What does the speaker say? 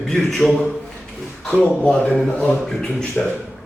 Birçok krom madenini alıp götürmüşler.